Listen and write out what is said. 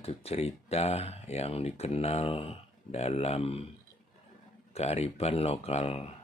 Itu cerita yang dikenal dalam kearifan lokal.